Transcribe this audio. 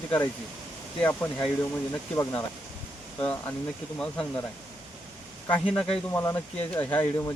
करायची ते आपण ह्या व्हिडिओमध्ये नक्की बघणार आहे आणि नक्की तुम्हाला सांगणार आहे. काही ना काही तुम्हाला नक्की ह्या व्हिडिओमध्ये.